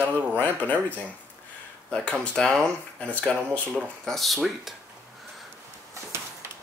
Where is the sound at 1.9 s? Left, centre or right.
Centre.